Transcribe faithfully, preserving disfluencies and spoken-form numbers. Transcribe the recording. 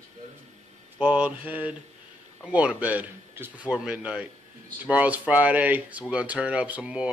Bald head. I'm going to bed just before midnight. Tomorrow's Friday, so we're gonna turn up some more.